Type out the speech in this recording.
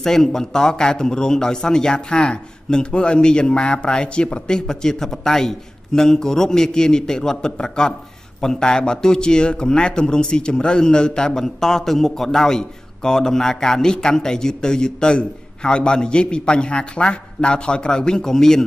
សេនបន្តកែទម្រង់ដោយសន្យាថានឹងធ្វើឲ្យមីយ៉ាន់ម៉ាប្រែជាប្រទេសប្រជាធិបតេយ្យនិងគោរពមាគ៌ានីតិរដ្ឋពិតប្រាកដ។ ប៉ុន្តែបើទោះជាកំណែទម្រង់ស៊ីជម្រៅនៅតែបន្តទៅមុខក៏ដោយ ក៏ដំណើរការនេះកាន់តែយឺតទៅយឺតទៅ ហើយបើនិយាយពីបញ្ហាខ្លះដើរថយក្រោយវិញក៏មាន។